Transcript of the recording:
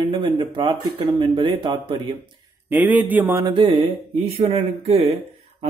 வேண்டும் என்று பிரார்த்திக்கணும் என்பதே தாத்பரியம். நைவேத்தியமானது ஈஸ்வரனுக்கு.